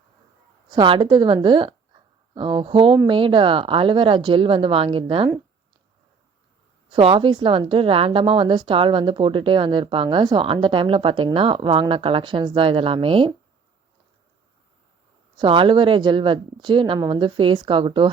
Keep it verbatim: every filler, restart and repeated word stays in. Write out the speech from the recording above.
So அடுத்தது வந்து home made aloe vera gel வந்து வாங்கியிருந்தேன். ஸோ ஆஃபீஸில் வந்துட்டு ரேண்டமாக வந்து ஸ்டால் வந்து போட்டுகிட்டே வந்துருப்பாங்க. ஸோ அந்த டைமில் பார்த்திங்கன்னா வாங்கின கலெக்ஷன்ஸ் தான் இதெல்லாமே. So aloe vera gel வச்சு நம்ம வந்து ஃபேஸ்க்காகட்டும்.